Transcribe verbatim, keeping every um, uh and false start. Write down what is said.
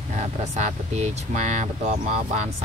ប្រាសាទបន្ទាយឆ្មា បន្ទាប់មកបាន។